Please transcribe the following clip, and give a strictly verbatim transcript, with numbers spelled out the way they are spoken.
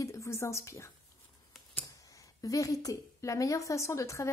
Vous inspirent. Vérité. La meilleure façon de traverser